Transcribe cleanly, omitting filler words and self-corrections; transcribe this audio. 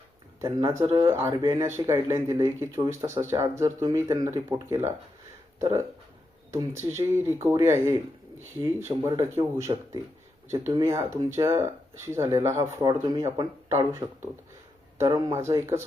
त्यांना जर RBIने अशी गाईडलाईन दिली की 24 तासाच्या आत जर तुम्ही त्यांना रिपोर्ट केला तर तुमची जी रिकव्हरी आहे ही 100% होऊ शकते. म्हणजे तुम्ही हा तुमच्याशी झालेला हा फ्रॉड तुम्ही आपण टाळू शकतो. तर माझं एकच.